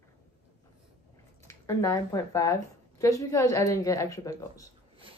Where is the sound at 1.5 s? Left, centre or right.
Centre.